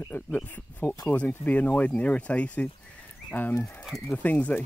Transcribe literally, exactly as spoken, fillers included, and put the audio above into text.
that f- cause him to be annoyed and irritated, um, the things that